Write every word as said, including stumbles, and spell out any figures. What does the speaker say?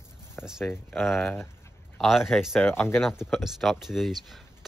Let's see. Uh, okay, so I'm gonna have to put a stop to these.